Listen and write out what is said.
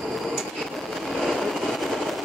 (no speech)